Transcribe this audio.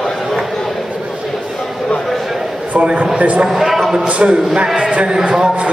Following contest number 2, Max Jennings from Oxford.